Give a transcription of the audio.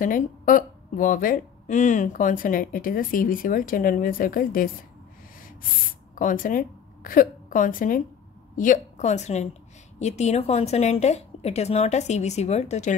A vowel, N consonant. It is a CVC word. Children will circle this. S consonant, K consonant, Y consonant. ये तीनों consonant है. It is not a CVC word. तो children